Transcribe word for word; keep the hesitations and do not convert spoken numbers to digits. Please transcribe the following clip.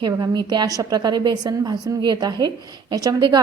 हे बघा, मी ते अशा प्रकारे बेसन भाजून घेत आहे. याच्यामध्ये.